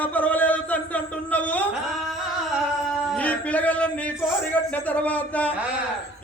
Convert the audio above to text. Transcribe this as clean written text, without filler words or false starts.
పర్వాలేదు తండ్రి అంటున్నావు. ఈ పిల్లగల్ల నీ కోడి కట్టిన తర్వాత.